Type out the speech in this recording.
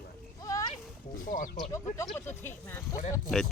ได้